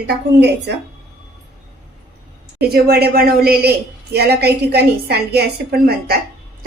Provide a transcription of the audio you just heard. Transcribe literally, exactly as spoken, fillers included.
टाकून घ्यायचं. हे जे वडे बनवलेले याला काही ठिकाणी सांडगे असे पण म्हणतात.